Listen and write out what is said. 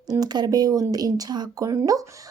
ಕರಿಬೇವು 1 ಇಂಚು ಹಾಕ್ಕೊಂಡು.